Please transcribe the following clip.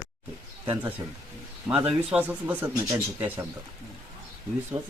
त्यांचा शब्द, माझा विश्वासच बसत नाही त्यांच्या त्या शब्दात विश्वास.